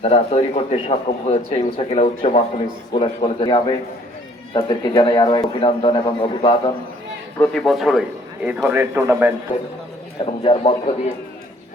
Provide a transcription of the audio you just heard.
তারা তৈরি করতে সক্ষম হয়েছে উচাখিলা উচ্চ মাধ্যমিক স্কুল অ্যান্ড কলেজে যাবে। তাদেরকে জানাই আরো এক অভিনন্দন এবং অভিবাদন। প্রতি বছরই এই ধরনের টুর্নামেন্ট এবং যার মধ্য দিয়ে।